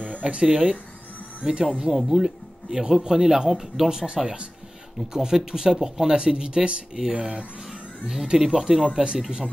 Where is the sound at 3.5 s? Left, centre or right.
Centre.